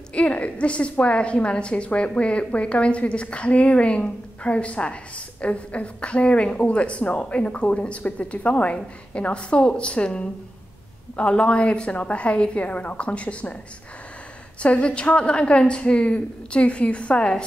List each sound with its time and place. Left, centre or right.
0.1 s a woman's voice: left
14.6 s a woman's voice: left